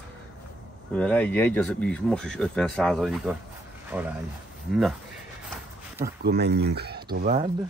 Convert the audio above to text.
Mivel 1-1, az most is 50% a arány. Na, akkor menjünk tovább.